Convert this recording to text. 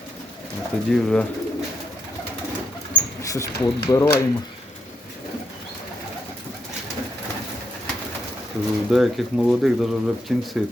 А тоді вже щось поотбираємо. Кажу, у деяких молодих навіть вже птінці.